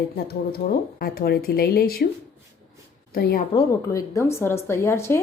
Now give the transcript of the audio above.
રીતના થોડો થોડો હાથ વડેથી લઈ લઈશું. તો અહીંયા આપણો રોટલો એકદમ સરસ તૈયાર છે.